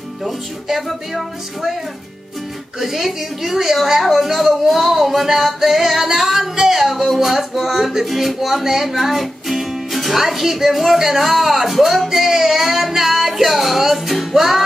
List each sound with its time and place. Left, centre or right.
0.7 s speech: centre
2.8 s speech: centre
6.5 s music: centre
6.8 s speech: centre
14.3 s music: centre